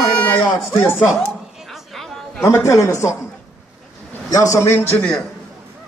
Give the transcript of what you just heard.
In a yard stay, sir. Let me tell you something. You have some engineer.